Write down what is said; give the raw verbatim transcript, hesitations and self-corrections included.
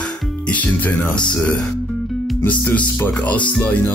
İşin fenası, mister Spock asla inan.